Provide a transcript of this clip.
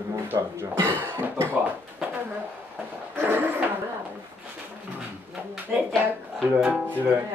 Il montaggio. Metto qua. Silenzio, silenzio.